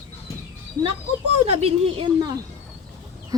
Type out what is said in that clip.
Naku po, nabinhiin na.